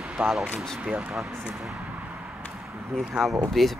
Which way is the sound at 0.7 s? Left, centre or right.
Right.